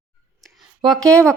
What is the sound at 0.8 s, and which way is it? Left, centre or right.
Speech, right.